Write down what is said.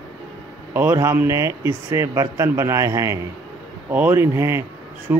और हमने इससे बर्तन बनाए हैं और इन्हें।